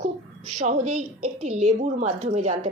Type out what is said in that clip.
খুব সহজেই একটি লেবুর মাধ্যমে জানতে।